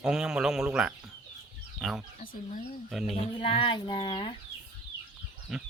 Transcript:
องค์ยังบ่ลงบ่ลูกหละ เอา เอาใส่มือ เดี๋ยวนี้ ยังเวลาอยู่นะ